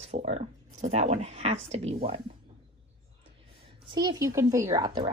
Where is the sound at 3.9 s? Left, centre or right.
Centre.